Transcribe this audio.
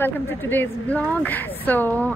Welcome to today's vlog. So